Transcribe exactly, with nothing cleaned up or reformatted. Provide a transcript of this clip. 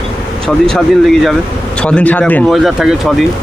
ছদিন সাত দিন লেগে যাবে। ছ দিন সাত দিন। ওয়েদার থাকে ছ দিন।